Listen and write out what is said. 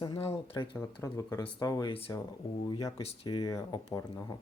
Сигналу третій електрод використовується у якості опорного.